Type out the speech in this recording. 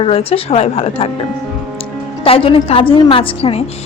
রয়েছে সবাই ভালো থাকবেন। তাই জন্য কাজের মাঝখানে।